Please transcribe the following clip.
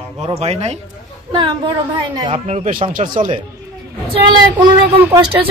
বড় ভাই নাই? না, বড় ভাই নাই। আপনার উপরে সংসার চলে? চলে, কোন রকম কষ্টে।